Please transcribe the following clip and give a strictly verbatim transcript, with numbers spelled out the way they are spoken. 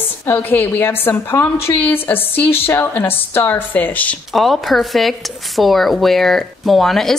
Okay, we have some palm trees, a seashell, and a starfish. All perfect for where Moana is.